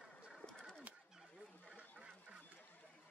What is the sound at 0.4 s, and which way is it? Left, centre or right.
Bird, centre.